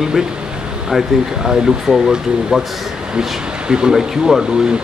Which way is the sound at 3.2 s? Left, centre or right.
Centre.